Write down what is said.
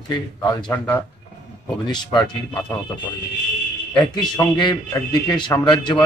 লাল ঝান্ডা communist party মাথা নত করেনি। একই সঙ্গে একদিকে সাম্রাজ্যবাদ।